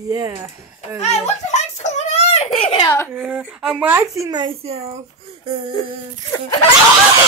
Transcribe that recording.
Yeah. Hey, what the heck's going on here? I'm waxing myself.